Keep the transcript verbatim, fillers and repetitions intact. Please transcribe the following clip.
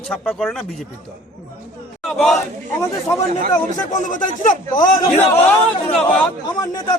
ছাপ্পা করে না বিজেপির দল। আমাদের সবার নেতা অভিষেক বন্দ্যোপাধ্যায় জিন্দাবাদ। আমার নেতা।